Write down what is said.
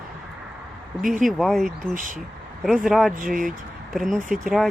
Обігрівають душі, розраджують, приносять радість.